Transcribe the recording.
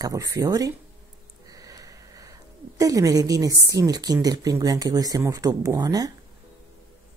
Cavolfiori, delle merendine simil Kinder Pinguì, anche queste molto buone.